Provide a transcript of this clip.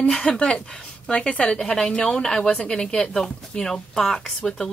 But like I said, had I known I wasn't going to get the, you know, box with the